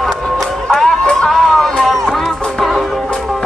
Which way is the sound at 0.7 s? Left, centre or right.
Centre.